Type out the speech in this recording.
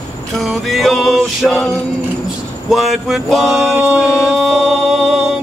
To the oceans white with foam.